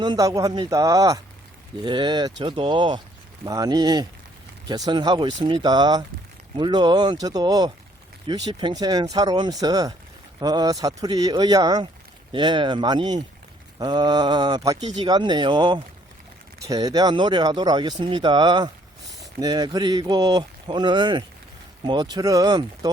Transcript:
웃는다고 합니다. 예, 저도 많이 개선하고 있습니다. 물론 저도 60평생 살아오면서 사투리 의향, 예, 많이 바뀌지가 않네요. 최대한 노력하도록 하겠습니다. 네, 그리고 오늘 모처럼 또.